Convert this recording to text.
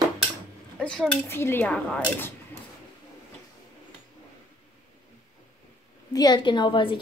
Ist schon viele Jahre alt. Wie alt genau, weiß ich.